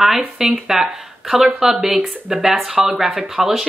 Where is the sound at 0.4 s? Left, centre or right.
Centre.